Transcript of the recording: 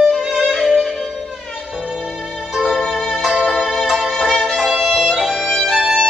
(no speech)